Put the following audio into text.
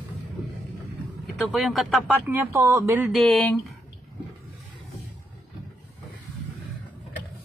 Ito po yung katapat niya po, building.